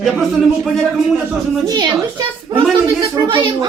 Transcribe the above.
Я просто не можу понять, кому я должен Ні, ну отчитаться. У зараз просто ми мене є закриваємо.